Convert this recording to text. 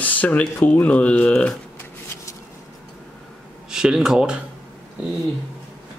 Simpelthen ikke pulle noget sjældent kort.